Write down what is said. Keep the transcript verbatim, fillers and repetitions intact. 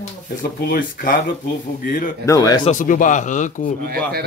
Essa pulou escada, pulou fogueira. Não, essa subiu barranco. Subiu barranco.